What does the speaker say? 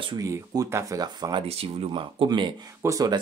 Ye k'u t'a fɛ ka fanga di civil ma, ko mais ko sɔrɔdasi.